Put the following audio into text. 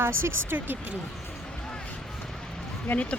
6:33. Ganito.